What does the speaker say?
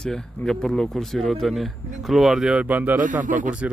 Nggak perlu kursi roda nih. Keluar dari bandara tanpa kursi.